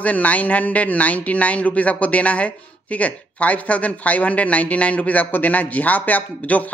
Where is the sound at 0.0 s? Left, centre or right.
Left.